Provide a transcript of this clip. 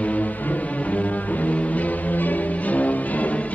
(no speech)